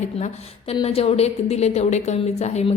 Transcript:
ना, त्यांना जेवढे दिले तेवढे कमीच आहे. मग.